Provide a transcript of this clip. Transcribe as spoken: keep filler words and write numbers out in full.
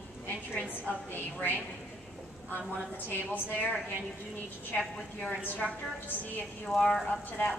Entrance of the ring on one of the tables there. Again, you do need to check with your instructor to see if you are up to that.